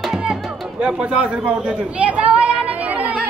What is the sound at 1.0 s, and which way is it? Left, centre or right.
Chatter, right.